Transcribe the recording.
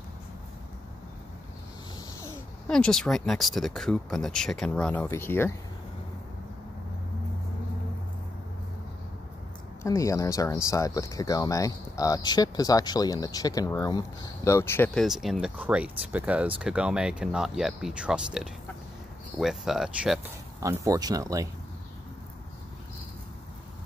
And just right next to the coop and the chicken run over here. And the others are inside with Kagome. Chip is actually in the chicken room, though Chip is in the crate because Kagome cannot yet be trusted with Chip, unfortunately.